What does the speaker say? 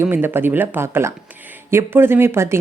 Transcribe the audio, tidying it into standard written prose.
இந்த பதிவில் பார்க்கலாம். எப்பொழுதுமே.